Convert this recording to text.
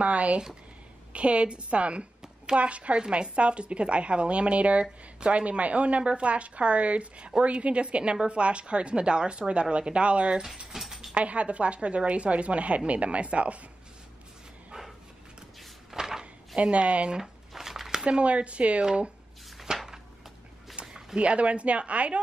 My kids some flashcards myself just because I have a laminator. So I made my own number flashcards, or you can just get number flashcards from the dollar store that are like $1. I had the flashcards already, so I just went ahead and made them myself. And then similar to the other ones. Now, I don't